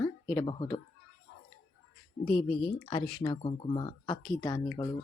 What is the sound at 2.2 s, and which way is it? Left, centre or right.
Speech, centre.